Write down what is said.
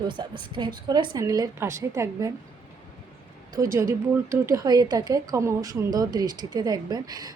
তো সাবস্ক্রাইব করে চ্যানেলের পাশেই থাকবেন। তো যদি ভুল ত্রুটি হয়ে থাকে, ক্ষমা ও সুন্দর দৃষ্টিতে দেখবেন।